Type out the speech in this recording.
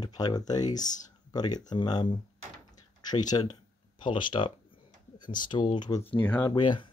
To play with these, I've got to get them treated, polished up, installed with new hardware.